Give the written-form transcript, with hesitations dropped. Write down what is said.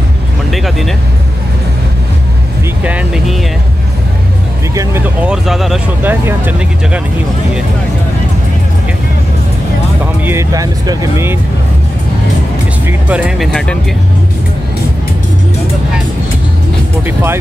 Monday का दिन है, वीकेंड नहीं है। वीकेंड में तो और ज़्यादा रश होता है कि यहाँ चलने की जगह नहीं होती है। ठीक है, तो हम ये टाइम स्क्वायर के मेन स्ट्रीट पर हैं, मैनहट्टन के। 45।